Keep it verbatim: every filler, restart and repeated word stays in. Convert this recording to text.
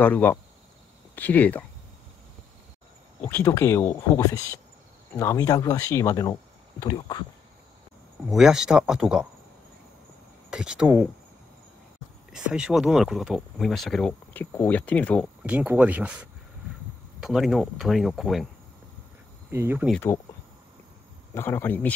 アルは綺麗だ。置き時計を保護せし、涙ぐわしいまでの努力。燃やした跡が適当。最初はどうなることかと思いましたけど、結構やってみると銀行ができます。隣の隣の公園。えー、よく見ると、なかなかに。